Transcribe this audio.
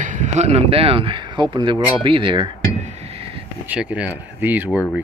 Hunting them down, hoping they would all be there. And check it out. These were